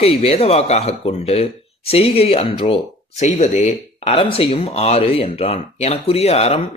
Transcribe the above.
வேதவாக்காகக் கொண்டு செய்கை அன்றோ செய்வதே அறம் செய்யும் ஆறு என்றான். எனக்குரிய அறம்.